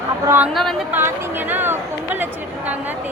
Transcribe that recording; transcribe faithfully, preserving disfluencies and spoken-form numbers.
அப்புறம் அங்கே வந்து பார்த்தீங்கன்னா பொங்கல் வச்சுக்கிட்டு இருக்காங்க.